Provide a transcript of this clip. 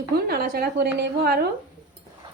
এখন নাড়াচাড়া করে নেব আরও।